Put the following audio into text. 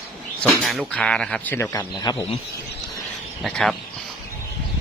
ส่งงานลูกค้านะครับ เช่นเดียวกันนะครับผม นะครับ